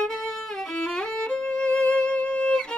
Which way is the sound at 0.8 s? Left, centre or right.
Centre.